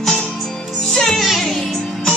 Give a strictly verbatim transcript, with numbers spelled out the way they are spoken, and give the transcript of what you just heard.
She.